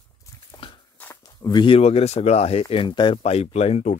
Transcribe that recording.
विहीर वगैरे सगळं आहे, एंटायर पाईपलाईन.